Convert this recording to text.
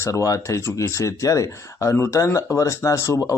શરૂઆત થઈ ચૂકી છે, ત્યારે નૂતન વર્ષના શુભ.